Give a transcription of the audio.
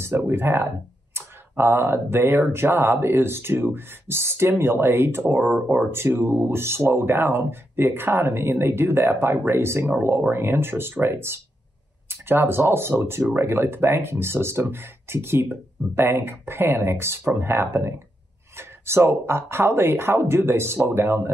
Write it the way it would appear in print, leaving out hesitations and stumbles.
That we've had. Their job is to stimulate or to slow down the economy, and they do that by raising or lowering interest rates. Job is also to regulate the banking system to keep bank panics from happening. So how do they slow down